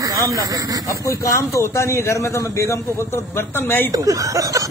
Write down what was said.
काम ना करूं। अब कोई काम तो होता नहीं है घर में, तो मैं बेगम को बोलता हूँ बर्तन मैं ही धोऊं।